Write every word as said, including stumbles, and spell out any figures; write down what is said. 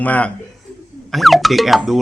มาก ไอ้เด็กแอบดู